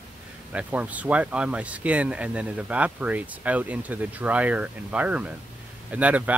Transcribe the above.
And I form sweat on my skin, and then it evaporates out into the drier environment. And that